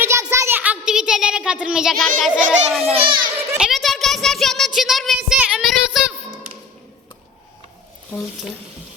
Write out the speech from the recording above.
Olacak, sadece aktivitelere katılmayacak arkadaşlar o zaman devam. Evet arkadaşlar, şu anda Çınar vs Ömer Asaf. Oldu.